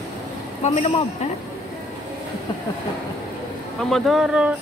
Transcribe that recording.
Mau minum obat? Pomodoro.